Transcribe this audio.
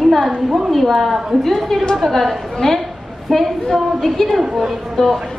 今日本には矛盾していることがあるんですね。戦争できる法律と。